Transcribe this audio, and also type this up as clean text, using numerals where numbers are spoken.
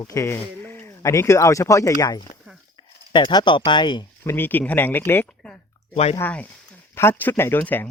โอเค อันนี้คือเอาเฉพาะใหญ่ ค่ะ ๆ แต่ถ้าต่อไปมันมีกิ่งแขนงเล็ก ค่ะ ๆ ไว้ได้ ถ้าชุดไหนโดนแสง